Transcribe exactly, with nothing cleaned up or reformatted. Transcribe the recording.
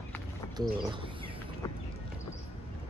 तो।